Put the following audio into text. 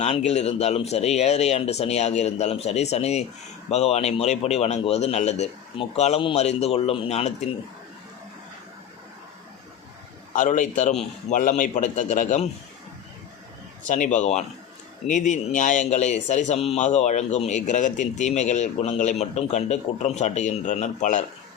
4இல் இருந்தாலும் சரி, 7.5 ஆண்டு சனியாக இருந்தாலும் சரி, சனி பகவானை முறைப்படி வணங்குவது நல்லது. முக்காலமும் அறிந்து கொள்ளும் ஞானத்தின் அருளை தரும் வல்லமை படைத்த கிரகம் சனி பகவான். நீதி நியாயங்களை சரிசமமாக வழங்கும் இக்கிரகத்தின் தீமைகள் குணங்களை மட்டும் கண்டு குற்றம் சாட்டுகின்றனர் பலர்.